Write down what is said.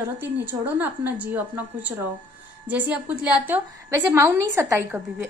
जरूरत ही नहीं, छोड़ो ना, अपना जियो, अपना खुश रहो। जैसे आप कुछ ले आते हो, वैसे माऊ नहीं सताई कभी भी।